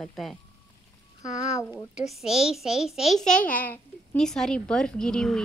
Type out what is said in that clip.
लगता है। हाँ वो तो सही सही सही सही है। इतनी सारी बर्फ गिरी हुई।